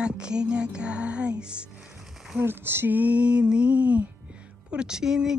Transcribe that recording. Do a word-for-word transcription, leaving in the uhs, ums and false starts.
Laki niya, guys. Porcini. Porcini.